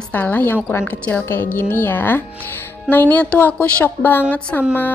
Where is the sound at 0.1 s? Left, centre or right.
Left.